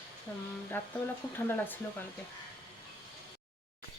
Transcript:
রাত্রেবেলা খুব ঠান্ডা লাগছিলো কালকে।